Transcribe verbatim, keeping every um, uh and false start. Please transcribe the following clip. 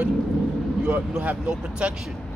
You are, you don't have no protection.